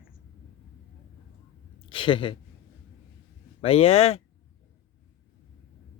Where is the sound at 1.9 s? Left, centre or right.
Left.